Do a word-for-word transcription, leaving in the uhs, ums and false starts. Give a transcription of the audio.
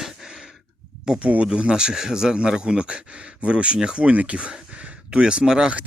По поводу наших, за- на рахунок вирощування хвойників, туя смарагд.